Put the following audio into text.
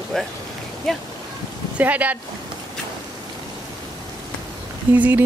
But yeah. Say hi, Dad. He's eating.